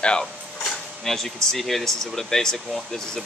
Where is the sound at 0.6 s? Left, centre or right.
Centre.